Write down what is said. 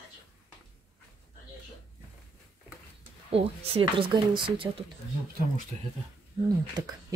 О, свет разгорелся у тебя тут. Ну, потому что это... Ну, так.